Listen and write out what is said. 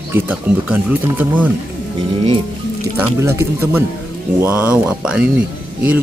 Kita kumpulkan dulu teman-teman. Wih, kita ambil lagi teman-teman. Wow, apaan ini? Ini.